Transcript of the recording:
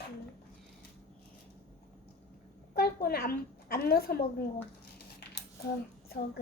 꼬깔콘은 안 넣어서 먹은 거.